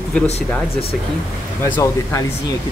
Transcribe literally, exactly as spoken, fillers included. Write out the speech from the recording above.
Velocidades essa aqui, mas ó, o detalhezinho aqui.